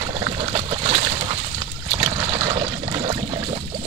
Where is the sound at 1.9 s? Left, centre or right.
Centre.